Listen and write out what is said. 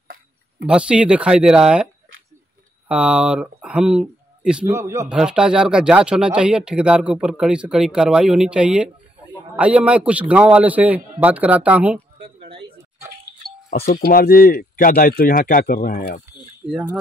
भस्सी ही दिखाई दे रहा है। और हम इसमें भ्रष्टाचार का जांच होना चाहिए, ठेकेदार के ऊपर कड़ी से कड़ी कार्रवाई होनी चाहिए। आइए मैं कुछ गांव वाले से बात कराता हूं। अशोक कुमार जी, क्या दायित्व यहाँ क्या कर रहे हैं आप? यहाँ।